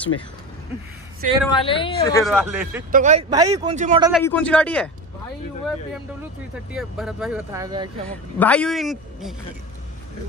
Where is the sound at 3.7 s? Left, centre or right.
Right.